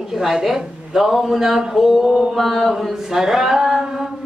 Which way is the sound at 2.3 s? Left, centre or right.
Centre.